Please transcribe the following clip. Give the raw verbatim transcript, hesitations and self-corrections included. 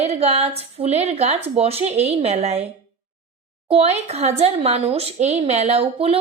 গাছ, ফুলের গাছ বসে এই মেলায়। কয়েক হাজার মানুষ এই মেলা উপলক্ষে।